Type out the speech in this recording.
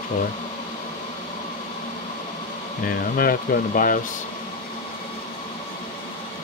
Controller. Yeah, I might have to go into BIOS.